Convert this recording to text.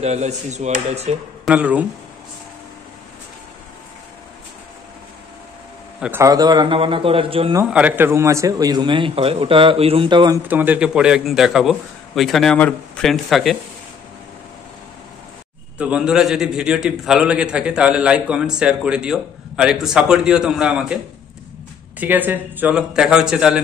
Dialysis word আছে, room. আর খাওয়া দাওয়া রান্না বান্না করার জন্য আরেকটা রুম আছে, ওই রুমে হয় ওটা। ওই রুমটাও আমি তোমাদেরকে পরে একদিন দেখাবো, ওইখানে আমার ফ্রেন্ড থাকে। তো বন্ধুরা, যদি ভিডিওটি ভালো লেগে থাকে তাহলে like, comment, share করে দিও, আর একটু সাপোর্ট দিও তোমরা আমাকে। ঠিক আছে, চলো দেখা হচ্ছে তাহলে।